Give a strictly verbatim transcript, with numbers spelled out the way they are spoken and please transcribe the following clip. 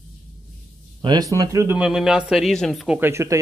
А я смотрю, думаю, мы мясо режем сколько, и что-то.